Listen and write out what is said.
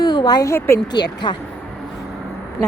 อไว้ให้เป็นเกียรติค่ะ